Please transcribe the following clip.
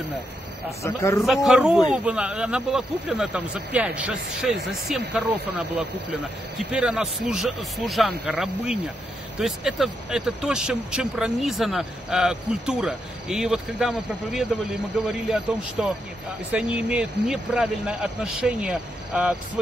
За корову. За корову она была куплена там за 5, за 6, за 7 коров она была куплена. Теперь она служанка, рабыня. То есть это то, чем пронизана культура. И вот когда мы проповедовали, мы говорили о том, что если они имеют неправильное отношение к своим